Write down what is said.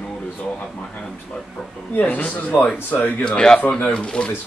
Orders, I'll have my hand like proper. Yeah, just as like, so you know, if I know what this.